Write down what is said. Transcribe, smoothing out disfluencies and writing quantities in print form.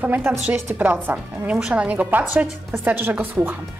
Pamiętam 30%. Nie muszę na niego patrzeć, wystarczy, że go słucham.